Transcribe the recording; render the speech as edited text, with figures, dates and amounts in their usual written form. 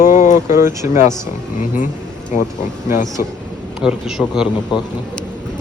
То, коротше, м'ясо. Угу. От вам м'ясо. Артишок гарно пахне.